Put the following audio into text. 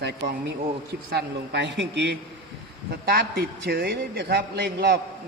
ใส่กล่องมีโอคลิปสั้นลงไปเมื่อกี้ สตาร์ทติดเฉยเลยเดี๋ยวครับเร่งรอบ